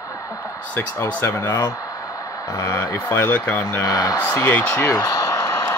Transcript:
6070. If I look on CHU,